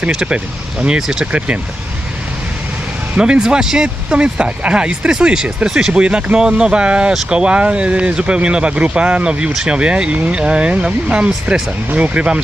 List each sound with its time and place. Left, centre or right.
0.1 s speech: centre
3.2 s speech: centre